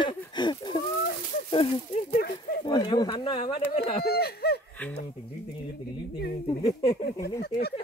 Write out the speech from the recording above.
Ôi, em khăn nè, bắt đi bây giờ. Ting, ting, ting, ting, ting, ting, ting, ting.